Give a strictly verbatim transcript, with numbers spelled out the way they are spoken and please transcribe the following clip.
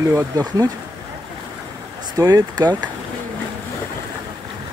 Отдохнуть стоит как.